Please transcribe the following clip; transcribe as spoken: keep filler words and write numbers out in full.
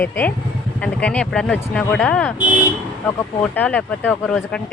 అయితే. అందుకని ఎప్పుడన్నా వచ్చినా కూడా ఒక పూట లేకపోతే ఒక రోజు కంటే.